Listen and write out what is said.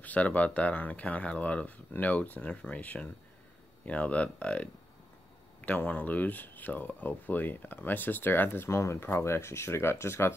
Upset about that on account. I had a lot of notes and information, you know, that I don't want to lose. So hopefully, my sister at this moment probably actually should have just got.